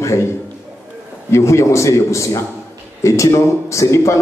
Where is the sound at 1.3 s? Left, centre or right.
Left.